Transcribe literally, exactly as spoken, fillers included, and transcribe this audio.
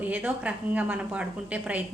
ఏదో ఒక రకంగా మనం పాడుకుంటే ప్రయత్నం.